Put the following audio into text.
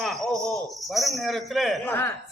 ஓஹோ. வரும் நேரத்தில்.